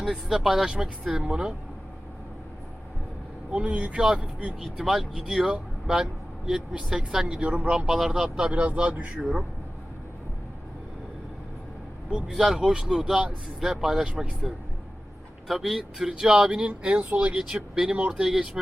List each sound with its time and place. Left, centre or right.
0.0 s speech: centre
3.5 s speech: right
4.6 s speech: centre
7.4 s speech: right
7.9 s speech: centre
12.3 s speech: centre; by 17.3 s right
17.3 s speech: centre
18.3 s speech: centre